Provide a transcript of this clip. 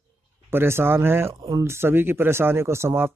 परेशान हैं, उन सभी की परेशानी को समाप्त।